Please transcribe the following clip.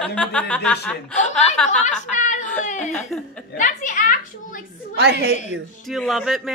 Limited edition. Oh my gosh, Madeline! Yeah. That's the actual, like, Switch. I hate you. Do you love it,